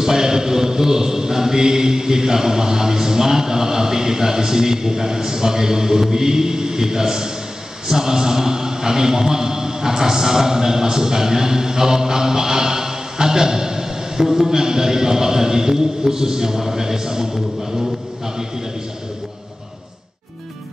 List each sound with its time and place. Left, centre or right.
0.0 s a man's voice: centre